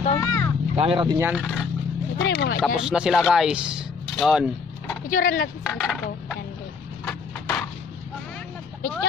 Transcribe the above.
Camera din yan. Try mo nga. Tapos na sila, guys. Yon. Picturean natin sila sa ko. Yan, picture.